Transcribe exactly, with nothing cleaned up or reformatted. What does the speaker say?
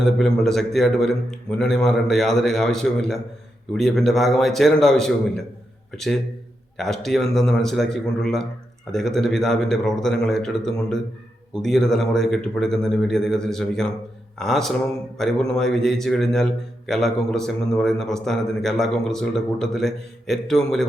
തെരഞ്ഞെടുപ്പിലും വളരെ ശക്തിയായിട്ട് വരും. മുന്നണി മാറേണ്ട യാതൊരു ആവശ്യവുമില്ല. യു ഡി എഫിന്റെ ഭാഗമായി ചേരേണ്ട ആവശ്യവുമില്ല. പക്ഷേ രാഷ്ട്രീയം എന്തെന്ന് മനസ്സിലാക്കിക്കൊണ്ടുള്ള അദ്ദേഹത്തിന്റെ പിതാവിന്റെ പ്രവർത്തനങ്ങൾ ഏറ്റെടുത്തും കൊണ്ട് പുതിയൊരു തലമുറയെ കെട്ടിപ്പടുക്കുന്നതിന് വേണ്ടി അദ്ദേഹത്തിന് ശ്രമിക്കണം. ആ ശ്രമം പരിപൂർണമായി വിജയിച്ചു കഴിഞ്ഞാൽ കേരള കോൺഗ്രസ് എം എന്ന് പറയുന്ന പ്രസ്ഥാനത്തിന്, കേരള കോൺഗ്രസുകളുടെ കൂട്ടത്തിലെ ഏറ്റവും വലിയ.